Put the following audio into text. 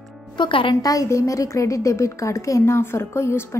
இப்போ கரண்ட்டாக இதேமாரி கிரெடிட் டெபிட் கார்டுக்கு என்ன ஆஃபர் இருக்கோ யூஸ் பண்ணி.